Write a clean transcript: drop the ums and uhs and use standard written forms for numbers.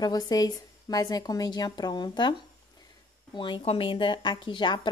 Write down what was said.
Pra vocês, mais uma encomendinha pronta. Uma encomenda aqui já pra